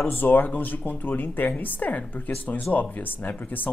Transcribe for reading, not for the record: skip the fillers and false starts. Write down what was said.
Os órgãos de controle interno e externo, por questões óbvias, né? Porque são